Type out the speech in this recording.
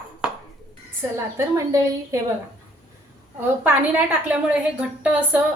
चला तर मंडळी, हे बघा, पाणी नाही टाकल्यामुळे हे घट्ट असं.